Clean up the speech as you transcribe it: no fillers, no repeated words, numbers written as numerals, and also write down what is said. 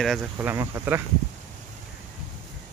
रहेछ खोलामा खतरा।